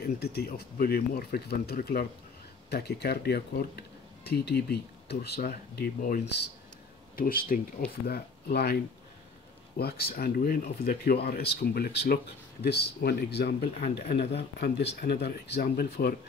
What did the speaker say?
Entity of polymorphic ventricular tachycardia called TDP, Torsade de Pointes, twisting of the line, wax and wane of the QRS complex. Look, this one example and another, and this another example for.